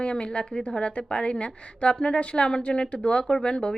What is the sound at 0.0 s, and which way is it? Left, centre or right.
A woman's voice, left.